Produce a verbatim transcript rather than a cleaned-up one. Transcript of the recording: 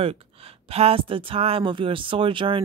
Pass the time of your sojourn.